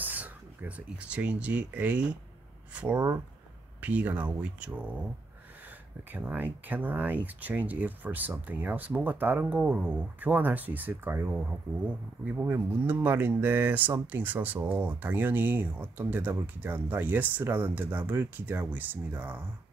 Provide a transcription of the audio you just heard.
그래서 exchange A for B가 나오고 있죠. Can I exchange it for something else? 뭔가 다른 거로 교환할 수 있을까요? 하고 여기 보면 묻는 말인데 something 써서 당연히 어떤 대답을 기대한다? Yes라는 대답을 기대하고 있습니다.